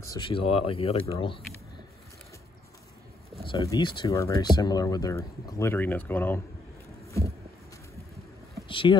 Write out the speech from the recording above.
So she's a lot like the other girl. So these two are very similar with their glitteriness going on. She